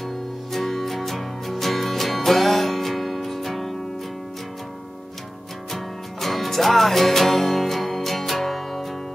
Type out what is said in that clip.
He wept, I'm dying.